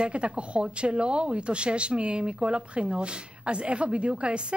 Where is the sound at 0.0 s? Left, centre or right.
Right.